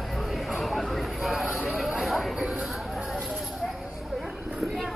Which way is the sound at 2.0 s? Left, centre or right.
Centre.